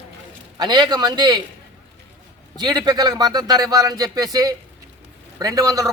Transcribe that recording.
అనేక మంది జీడి పిక్కలకు మద్దతు ధర ఇవ్వాలని చెప్పేసి 200.